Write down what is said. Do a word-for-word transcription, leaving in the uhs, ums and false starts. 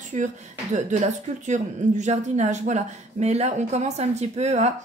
De, de la sculpture, du jardinage, voilà. Mais là, on commence un petit peu à